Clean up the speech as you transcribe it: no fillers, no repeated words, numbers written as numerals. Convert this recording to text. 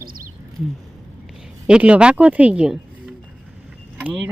એટલો વાકો થઈ ગયો.